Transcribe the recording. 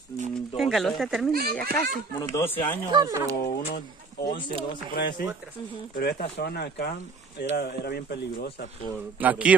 Téngalo, usted termina ya casi. Unos 12 años o unos 11, 12, por ahí así. Pero esta zona acá era bien peligrosa por Aquí,